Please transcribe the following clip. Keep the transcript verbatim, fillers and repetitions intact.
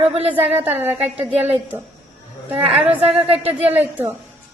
বলে জায়গা তারা কাটটা দিয়ে লাইতো, তারা আরো জায়গা কাটটা দিয়ে লাইতো।